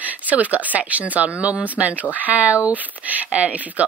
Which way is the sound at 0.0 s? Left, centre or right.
Right.